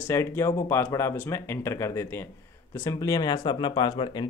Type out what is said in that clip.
Set किया हो वो पासवर्ड आप इसमें एंटर कर देते हैं। तो सिंपली हम यहाँ से अपना पासवर्ड एंटर।